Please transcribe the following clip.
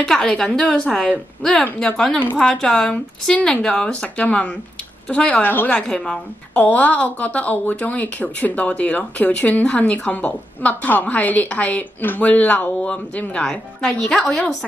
隔離緊都要食，呢樣又講得咁誇張，先令到我食啫嘛。所以我有好大期望。我啦，我覺得我會中意橋村多啲咯，橋村 Honey Combo 蜜糖系列係唔會漏啊，唔知點解。嗱，而家我一路食。